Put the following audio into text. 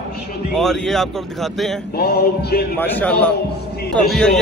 और ये आपको दिखाते हैं माशाल्लाह। तो अभी।